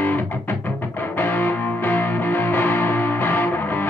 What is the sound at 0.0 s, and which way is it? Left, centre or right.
Music, left.